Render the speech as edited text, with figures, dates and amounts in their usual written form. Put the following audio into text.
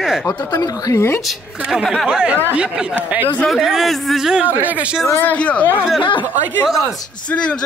Olha o tratamento com o cliente. É o melhor, é VIP. É Eu sou cliente desse jeito. Ah, pega, cheiroso aqui, ó. Olha aqui, se liga.